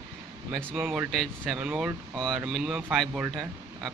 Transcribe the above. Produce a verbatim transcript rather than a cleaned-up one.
Maximum voltage seven volt और minimum five volt है। आप।